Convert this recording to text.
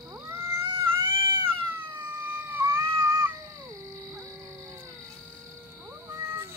(no speech)